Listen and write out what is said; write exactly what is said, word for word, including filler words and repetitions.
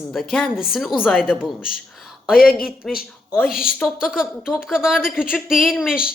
Kendisini uzayda bulmuş. Ay'a gitmiş. Ay hiç topta, top kadar da küçük değilmiş.